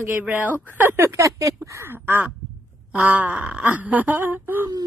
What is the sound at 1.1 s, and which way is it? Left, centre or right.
Speech, right.